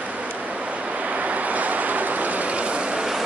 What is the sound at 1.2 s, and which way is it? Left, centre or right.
Vehicle, right.